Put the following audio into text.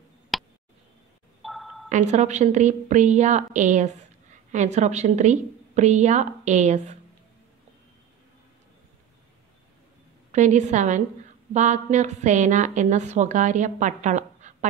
Answer option 3, Priya AS. Answer option 3, Priya AS. 27. Wagner സേന എന്ന സ്വകാര്യ പട്ടാള